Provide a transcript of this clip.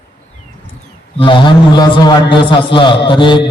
लहान मुलाचा वाढदिवस असला तरी एक.